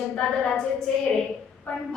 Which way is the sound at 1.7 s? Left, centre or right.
Left.